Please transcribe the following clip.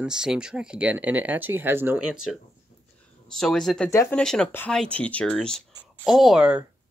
The same track again, and it actually has no answer. So is it the definition of pi teachers, or